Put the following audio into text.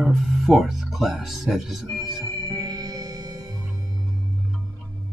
Fourth-class citizens.